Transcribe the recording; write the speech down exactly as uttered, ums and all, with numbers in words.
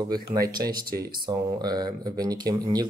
Najczęściej są wynikiem